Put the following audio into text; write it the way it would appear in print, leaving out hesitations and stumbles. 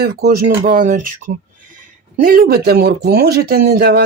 В кожну баночку. Не любите моркву, можете не давати.